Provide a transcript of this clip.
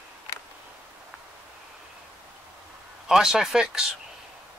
Isofix.